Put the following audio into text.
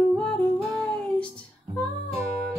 What a waste.